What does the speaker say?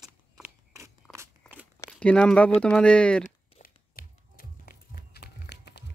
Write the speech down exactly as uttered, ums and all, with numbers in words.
কি নাম বাবু তোমাদের?